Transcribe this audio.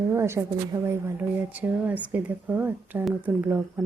আশা করি সবাই ভালোই আছো। আজকে দেখো একটা নতুন ব্লগ।